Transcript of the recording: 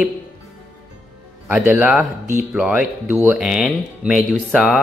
Adalah diploid 2N, medusa.